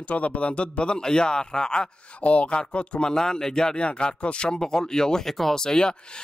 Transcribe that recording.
Intooda badan dad badan ayaa raaca oo qaarkood kumanaan ay gaadhayaan, qaarkood 500 iyo wixii ka hooseeya.